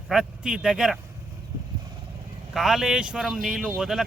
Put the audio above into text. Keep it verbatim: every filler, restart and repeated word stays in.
ప్రతి దగ్గర కాళేశ్వరం నీళ్లు వదల.